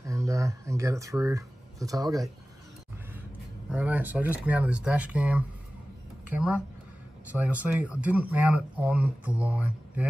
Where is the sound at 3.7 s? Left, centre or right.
Centre.